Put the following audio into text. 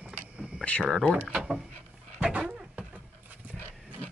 Let's shut our door.